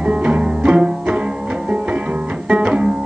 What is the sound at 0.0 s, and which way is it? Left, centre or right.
Music, right.